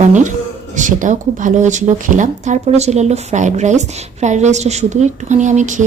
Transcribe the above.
পনির, সেটাও খুব ভালো হয়েছিল, খেলাম। তারপরে চলে এলো fried rice. Fried রাইসটা শুধু একটুখানি আমি খেয়ে